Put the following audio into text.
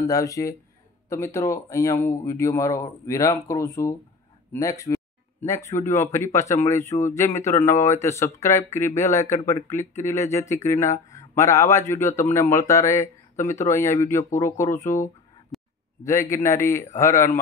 આવશે. તો મિત્રો, અહીંયા હું વિડીયો મારો વિરામ કરું છું. નેક્સ્ટ વિડીયોમાં ફરી પાછા મળીશું. જે મિત્રો નવા હોય તે સબસ્ક્રાઈબ કરી બેલ આઇકન પર ક્લિક કરી લે, જેથી કરીને મારા આવા જ વિડીયો તમને મળતા રહે. તો મિત્રો, અહીંયા વિડીયો પૂરો કરું છું. જય ગિરનારી, હર હર.